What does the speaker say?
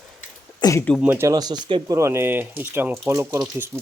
યુટ્યુબમાં channel subscribe કરો અને ઇન્સ્ટામાં ફોલો કરો, ફેસબુક.